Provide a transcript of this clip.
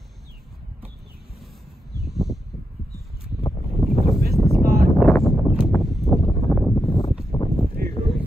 Missed the spot. There you go.